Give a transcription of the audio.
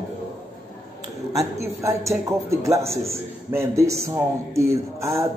And if I take off the glasses, man, this song is I.